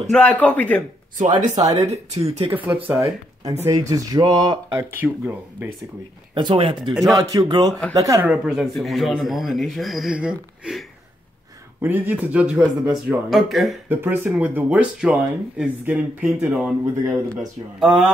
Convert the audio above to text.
No, I copied him. So I decided to take a flip side and say just draw a cute girl, basically. That's what we have to do. Draw a cute girl. That kind of represents the Did you draw an abomination? What did you do? We need you to judge who has the best drawing. Okay. The person with the worst drawing is getting painted on with the guy with the best drawing.